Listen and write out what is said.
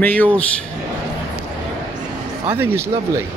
Meols, I think it's lovely.